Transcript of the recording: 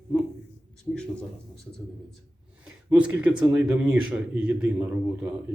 Ну, смішно зараз на все це дивитися. Ну, оскільки це найдавніша і єдина робота,